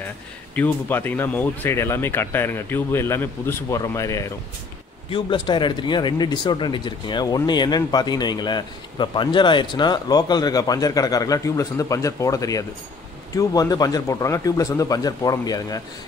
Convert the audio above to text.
Tube பார்த்தீங்கன்னா மவுத் side எல்லாமே cut ஆயிருங்க. டியூப் எல்லாமே புதுசு போடுற மாதிரி ஆயிரும். டியூப்லெஸ் டயர் எடுத்துட்டிங்கன்னா ரெண்டு டிஸ்அட்வான்டேஜ் இருக்குங்க. ஒன்று என்னென்னு பார்த்தீங்கன்னு வைங்களேன், இப்போ பஞ்சர் ஆயிடுச்சுன்னா லோக்கல் இருக்க பஞ்சர் கடைக்காரங்களாம் டியூப்லெஸ் வந்து பஞ்சர் போட தெரியாது. டியூப் வந்து பஞ்சர் போட்டுருவாங்க, டியூப்லெஸ் வந்து பஞ்சர் போட முடியாதுங்க.